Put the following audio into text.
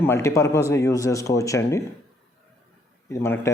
మల్టీపర్పస్గా use చేసుకోవచ్చు అండి. ఇది మనకు.